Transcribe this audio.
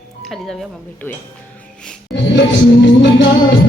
खाली जाऊया, मग भेटूया.